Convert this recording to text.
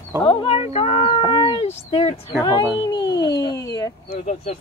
Oh my gosh, they're tiny. Here, hold on.